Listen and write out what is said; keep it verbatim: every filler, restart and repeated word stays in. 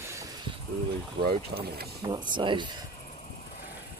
Look at these road tunnels. Not safe.